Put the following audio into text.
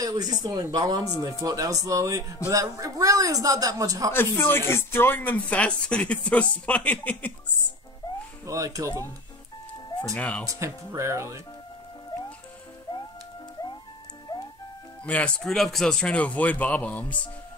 At least he's throwing bombs and they float down slowly, but that really is not that much hard. I feel like he's throwing them faster than he throws Spinies. Well, I killed him. For now. Temporarily. I mean, I screwed up because I was trying to avoid bob-ombs.